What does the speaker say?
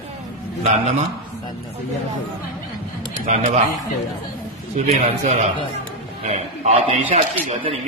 蓝了吗？蓝了吧？是不是变蓝色了？哎，好，等一下记得这里面。